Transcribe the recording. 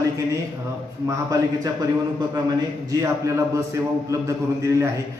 महापालिकेच्या परिवहन उपक्रमाने जी आपल्याला बस सेवा उपलब्ध करून दिलेली आहे.